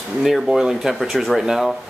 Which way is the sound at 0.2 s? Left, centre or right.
Centre.